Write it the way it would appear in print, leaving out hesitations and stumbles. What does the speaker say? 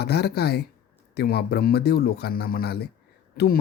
आधार काय? तेव्हा ब्रह्मदेव लोकांना म्हणाले, तू.